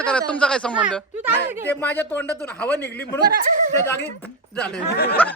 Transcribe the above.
करा, तुमचा काय संबंध? नाही, ते माझ्या तोंडातून हवा निघली म्हणून त्या जागी झाले.